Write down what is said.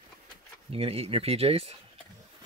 You gonna eat in your PJs?